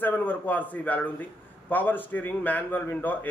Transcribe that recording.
వరకు RC valid ఉంది. Power steering, manual window.